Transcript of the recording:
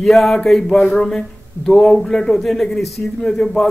या कई बॉयलरों में दो आउटलेट होते हैं लेकिन इस सीध में होते हैं।